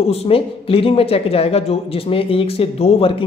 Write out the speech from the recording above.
उसमें क्लियरिंग में चेक जाएगा जो जिसमें 1 से 2 वर्किंग।